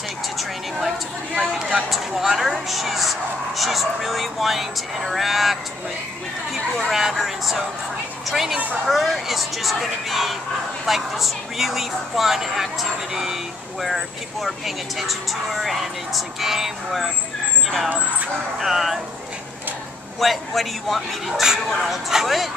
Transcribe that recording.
Take to training like a duck to water. She's really wanting to interact with the people around her, and so training for her is just going to be like this really fun activity where people are paying attention to her, and it's a game where, you know, what do you want me to do, and I'll do it.